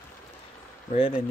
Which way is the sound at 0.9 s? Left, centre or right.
Left.